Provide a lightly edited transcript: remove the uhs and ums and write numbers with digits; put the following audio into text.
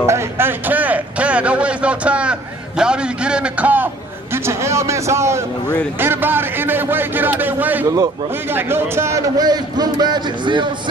Hey, Cat, don't waste no time. Y'all need to get in the car, get your helmets on. Ready. Anybody in their way, get out their way. Good luck, bro. We ain't got no time to waste. Blue Magic, COC.